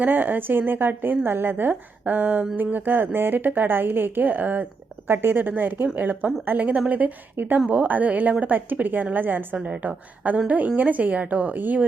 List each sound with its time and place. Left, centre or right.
0.0 s a woman's voice: right
5.0 s a woman's voice: right
9.8 s a woman's voice: right